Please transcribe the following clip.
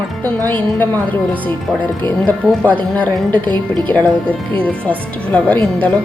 மட்டும்தான் இந்த மாதிரி ஒரு சீட் பாட் இருக்குது. இந்த பூ பார்த்திங்கன்னா 2 கை பிடிக்கிற அளவுக்கு இருக்குது. இது ஃபஸ்ட் ஃப்ளவர். இந்த அளவுக்கு.